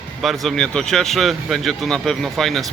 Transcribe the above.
Bardzo mnie to cieszy, będzie to na pewno fajne.